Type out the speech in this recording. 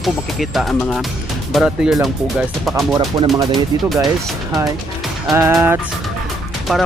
Po makikita ang mga baratilyo lang po guys. Napakamura po ng mga damit dito guys. Hi. At para